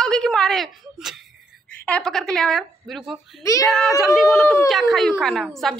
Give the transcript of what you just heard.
कि मारे? ए पकड़ के ले आओ यार बीरू को। इधर आओ जल्दी, बोलो तुम क्या खाई हो खाना? सब।